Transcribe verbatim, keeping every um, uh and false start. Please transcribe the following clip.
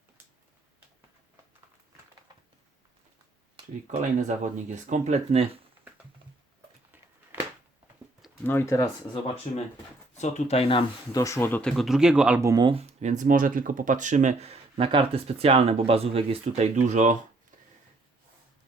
Czyli kolejny zawodnik jest kompletny. No i teraz zobaczymy, co tutaj nam doszło do tego drugiego albumu. Więc może tylko popatrzymy na karty specjalne, bo bazówek jest tutaj dużo.